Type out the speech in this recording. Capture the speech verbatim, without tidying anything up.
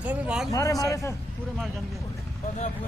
मारे मारे सर, पूरे मार जाएंगे।